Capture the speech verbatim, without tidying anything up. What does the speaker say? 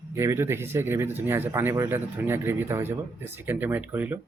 গ্ৰেভিটো দেখিছে, গ্ৰেভিটো ধুনীয়া হৈছে। পানী পৰিলে ধুনীয়া গ্ৰেভি এটা হৈ যাব। চিকেনটো মই এড কৰিলোঁ।